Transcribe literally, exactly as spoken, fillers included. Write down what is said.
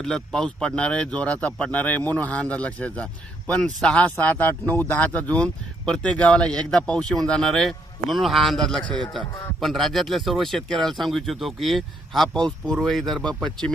बदलत पाऊस पडणार आहे, जोराचा पडणार आहे, म्हणून हा अंदाज लक्षात घ्यायचा. पण सहा, सात, आठ, नऊ, दहाचा जून प्रत्येक गावाला एकदा पाऊस येऊन जाणार आहे, म्हणून हा अंदाज लक्षात घ्यायचा. पण राज्यातल्या सर्व शेतकऱ्याला सांगू इच्छितो की हा पाऊस पूर्व विदर्भ, पश्चिम.